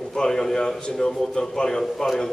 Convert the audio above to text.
Paljon ja sinne on muuttanut paljon, paljon.